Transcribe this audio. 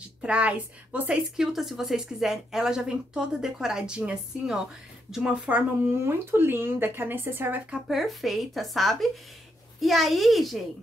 De trás, vocês quiltam se vocês quiserem, ela já vem toda decoradinha assim, ó, de uma forma muito linda, que a necessaire vai ficar perfeita, sabe? E aí, gente,